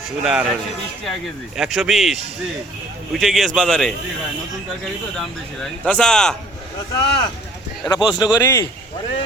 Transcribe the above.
সোনার হরিণ। 120 টাকা কেজি। 120। জি। উঠে গিয়েছে বাজারে। জি ভাই, নতুন তরকারি তো দাম বেশি ভাই। চাচা, এটা প্রশ্ন করি।